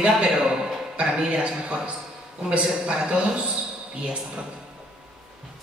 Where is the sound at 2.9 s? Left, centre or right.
Right.